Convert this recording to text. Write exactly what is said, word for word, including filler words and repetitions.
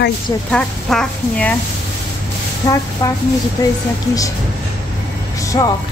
Słuchajcie, tak pachnie, tak pachnie, że to jest jakiś szok.